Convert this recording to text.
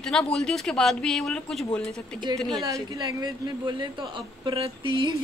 इतना बोलती उसके बाद भी ये बोले कुछ बोल नहीं सकते, इतनी अच्छी। की लैंग्वेज में बोले तो अप्रतिम।